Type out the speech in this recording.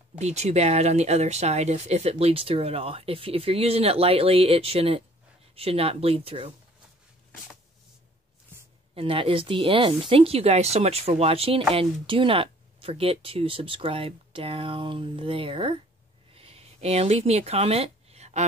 be too bad on the other side if it bleeds through at all. If you're using it lightly, it should not bleed through. And that is the end. Thank you guys so much for watching, and do not forget to subscribe down there. And leave me a comment.